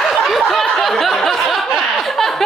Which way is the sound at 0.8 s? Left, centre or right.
Centre.